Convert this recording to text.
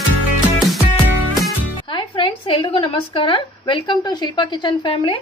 Hi friends, ಎಲ್ರಿಗೂ ನಮಸ್ಕಾರ. Welcome to Shilpa kitchen family.